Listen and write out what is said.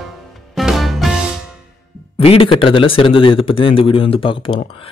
வீடு கட்டுறதுல சிறந்தது எதை பற்றி தான் இந்த வீடியோ வந்து பார்க்க போகிறோம்.